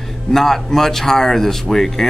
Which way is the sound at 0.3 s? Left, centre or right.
Centre.